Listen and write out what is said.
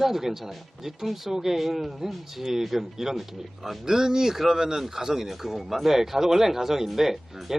도 괜찮아요. 네 품속에 있는 지금 이런 느낌이에요. 아, 는이 그러면은 가성이네요. 그 부분만. 네, 원래는 가성인데.